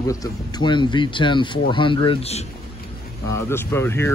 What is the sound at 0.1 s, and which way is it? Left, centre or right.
Speech, centre.